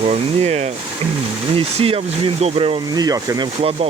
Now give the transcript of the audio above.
Ні сіяв з міндобривом, ніяке не вкладав.